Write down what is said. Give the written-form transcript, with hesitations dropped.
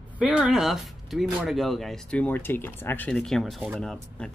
Fair enough. 3 more to go, guys. 3 more tickets. Actually, the camera's holding up.